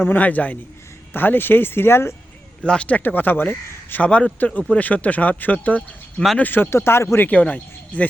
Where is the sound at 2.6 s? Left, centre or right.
Centre.